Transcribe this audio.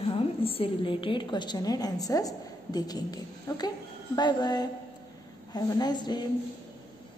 हम इससे related question and answers देखेंगे। Okay, bye bye, have a nice day.